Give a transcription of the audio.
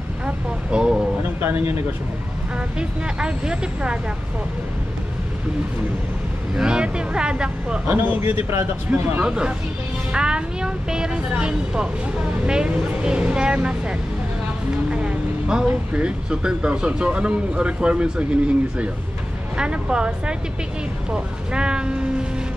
Opo. Oo. Anong plano niyo negosyo mo? Business, ay, beauty product po. Yan. Beauty product po. Anong beauty products mo, Beauty ma'am? product. Yung Fairy Skin po. Fairy Skin Dermaset. Ayan. Ah, okay. So 10,000. So anong requirements ang hinihingi sa'yo? Ano po, certificate po ng